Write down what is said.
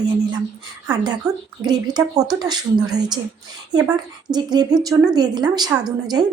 নিলাম। আর দেখো গ্রেভিটা কতটা সুন্দর হয়েছে। এবার যে গ্রেভির জন্য দিয়ে দিলাম স্বাদ অনুযায়ী।